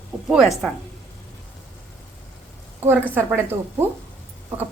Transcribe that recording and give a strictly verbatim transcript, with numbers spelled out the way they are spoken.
ఉప్పు వేస్తాను. కూరకు సరిపడేంత ఉప్పు, ఒక.